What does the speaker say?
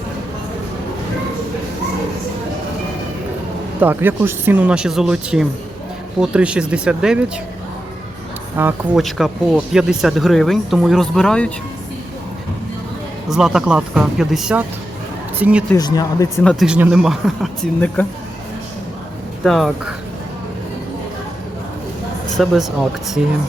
Так, в яку ж ціну наші золоті? По 3,69. А квочка по 50 гривень, тому і розбирають. Злата кладка 50. В ціні тижня, а де ціна тижня, нема цінника. Так. Все без акції.